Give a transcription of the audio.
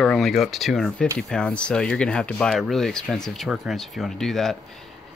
Only go up to 250 pounds, so you're going to have to buy a really expensive torque wrench if you want to do that.